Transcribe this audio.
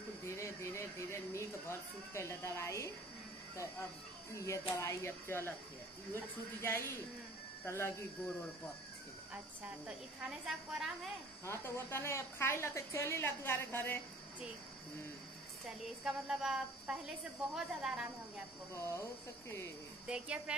धीरे धीरे धीरे नीक भर छूट कैला दवाई, तो अब ये दवाई अब चलत है, इहो छूट जाई तो लगी गोड़ ओड़ बथे। अच्छा, तो ये खाने से आपको आराम है? हाँ, तो वो तने अब खाई ला तो चली ला दुआरे घरे। जी। चलिए, इसका मतलब आप पहले से बहुत ज्यादा आराम हो गया आपको। बहुत की। देखिए फ्रेंड।